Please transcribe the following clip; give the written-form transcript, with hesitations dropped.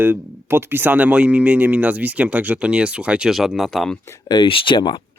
Podpisane moim imieniem i nazwiskiem, także to nie jest, słuchajcie, żadna tam ściema.